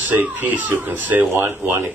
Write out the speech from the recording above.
Say peace, you can say one.